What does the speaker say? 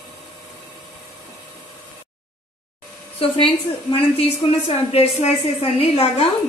so friends, మనం తీసుకున్న bread slices అన్ని ఇలాగా